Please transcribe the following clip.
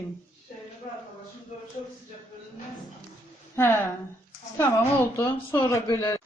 Şöyle bak ama şimdi o çok sıcak bölünmez ki. He. Tamam oldu. Sonra böyle.